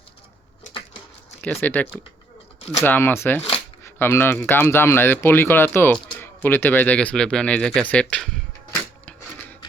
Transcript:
Cassette একটু জাম আছে আপনার, গাম জাম না, পলি করা তো, পলিতে বাইজা গেছিলো। এই যে ক্যাসেট।